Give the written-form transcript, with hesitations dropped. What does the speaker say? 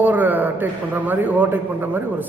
Overtake பண்ணுற மாதிரி ஒரு.